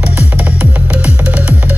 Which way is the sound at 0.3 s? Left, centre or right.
Right.